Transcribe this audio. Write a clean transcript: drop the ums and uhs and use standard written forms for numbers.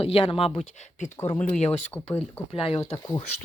Я, мабуть, підкормлю, я ось купляю таку штуку.